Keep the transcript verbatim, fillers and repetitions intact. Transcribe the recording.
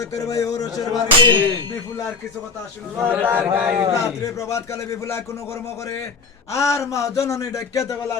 করে ভাই ও রসের বাড়ি বিপুলার কিছু কথা শুনো। রাত্রে প্রভাত কালে বিপুলা কোনো কর্ম করে আর মা জননী ডাকিয়াতে বলা।